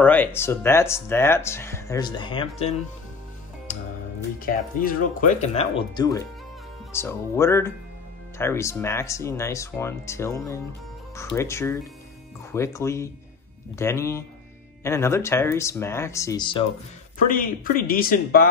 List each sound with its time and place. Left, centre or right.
0.0 s speech: centre
4.5 s speech: left
17.2 s speech: left